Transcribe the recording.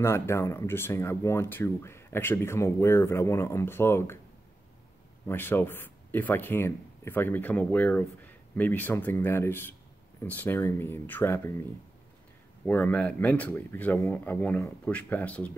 Not down. I'm just saying I want to actually become aware of it. I want to unplug myself if I can. If I can become aware of maybe something that is ensnaring me and trapping me where I'm at mentally, because I want to push past those.